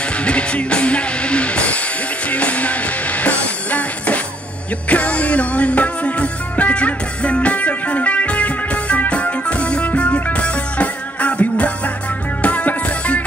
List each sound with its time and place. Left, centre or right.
0.2 s music: left